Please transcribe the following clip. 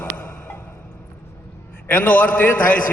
એનો અર્થ એ થાય છે.